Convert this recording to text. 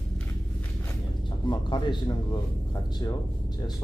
예, 자꾸만 가려지는 것 같지요. 제.